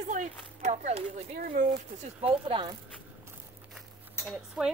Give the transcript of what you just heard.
Easily, well, fairly easily be removed. It's just bolted on, and it swings.